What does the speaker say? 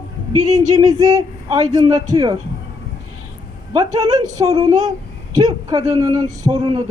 Bilincimizi aydınlatıyor. Vatanın sorunu Türk kadınının sorunudur.